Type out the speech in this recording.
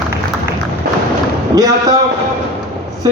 मी आता.